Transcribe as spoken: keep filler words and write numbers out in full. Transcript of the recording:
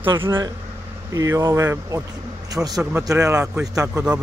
Etažne i ove od čvrstog materijala, ako ih tako dobro.